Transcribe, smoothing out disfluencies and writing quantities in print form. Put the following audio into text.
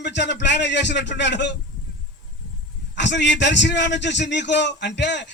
పంపించాను ప్లాన్ చేసినట్టున్నాడు. అసలు ఈ దర్శనం వచ్చేసి నీకు అంటే.